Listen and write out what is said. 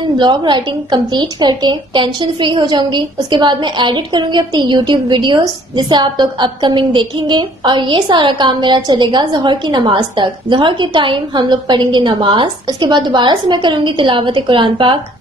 Blog writing complete करके tension free हो जाऊंगी। उसके बाद मैं एडिट करूंगी अपनी यूट्यूब वीडियोस, जिसे आप लोग अपकमिंग देखेंगे। और ये सारा काम मेरा चलेगा ज़ोहर की नमाज तक। ज़ोहर के टाइम हम लोग पढ़ेंगे नमाज। उसके बाद दोबारा से मैं करूंगी तिलावत कुरान पाक।